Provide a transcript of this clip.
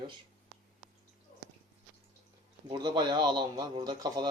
Burada bayağı alan var. Burada kafalar.